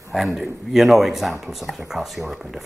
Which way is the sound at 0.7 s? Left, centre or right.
Centre.